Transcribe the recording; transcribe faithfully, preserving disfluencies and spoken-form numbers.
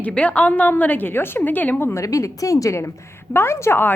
Gibi anlamlara geliyor. Şimdi gelin bunları birlikte inceleyelim. Bence.